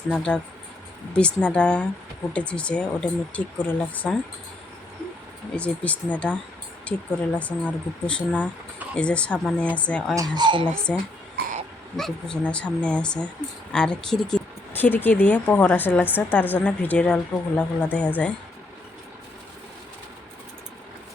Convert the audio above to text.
বিছনাটা কুটে থুইছে, ওটা আমি ঠিক করে লাগছাম। এই যে বিছনাটা ঠিক করে লাগছাম। আর গোপুসোনা এই যে সামানে আছে, ওই হাসবে লাগছে, গোপুসোনা সামনে আছে। আর খিড়কি খিড়কি দিয়ে পহর আসে লাগছে, তার জন্য ভিডিওর অল্প খোলা খোলা দেখা যায়।